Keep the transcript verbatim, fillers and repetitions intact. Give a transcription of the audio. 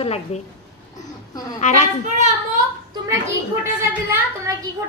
লাগবে। আর তারপরে আম্মু তোমরা কি খোঁটাটা দিলা? তোমরা কি?